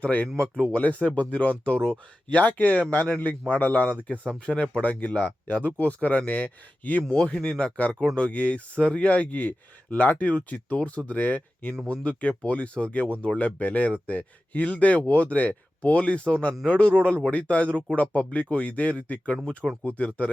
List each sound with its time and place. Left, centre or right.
0.0 s speech: left
0.3 s speech: centre
0.7 s speech: left
7.0 s speech: centre
7.6 s speech: left